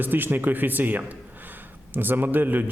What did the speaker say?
Балістичний коефіцієнт. За моделлю.